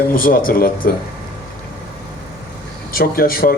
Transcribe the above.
Temmuz'u hatırlattı. Çok yaş farkı.